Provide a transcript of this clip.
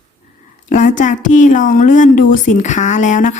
หลังจากที่ลองเลื่อนดูสินค้าแล้วนะคะ